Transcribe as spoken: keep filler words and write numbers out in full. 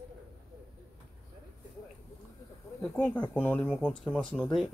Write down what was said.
で、今回このリモコンをつけますので、